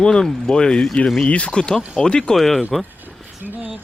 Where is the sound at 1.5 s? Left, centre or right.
Left.